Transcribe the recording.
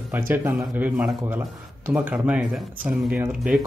Budget ನಾನು reveal ಮಾಡೋಕ್ಕೋಗಲ್ಲ, ತುಂಬ ಕಡಿಮೆ ಇದೆ. ಸೊ ನಿಮಗೆ ಏನಾದರೂ ಬೇಕು.